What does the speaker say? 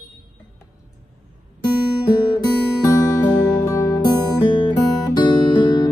(no speech)